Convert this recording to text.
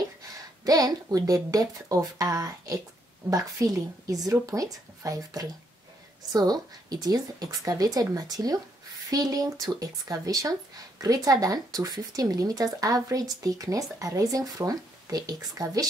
Then with the depth of backfilling is 0.53. So it is excavated material filling to excavations greater than 250 millimeters average thickness arising from the excavation.